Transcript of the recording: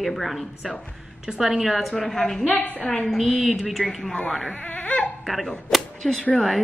A brownie. So just letting you know that's what I'm having next, and I need to be drinking more water. Gotta go. I just realized.